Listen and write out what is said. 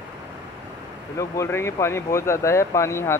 ये लोग बोल रहे हैं कि पानी बहुत ज़्यादा है, पानी यहाँ।